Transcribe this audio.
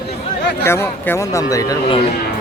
কেমন কেমন দাম দেয় এটার মোটামুটি?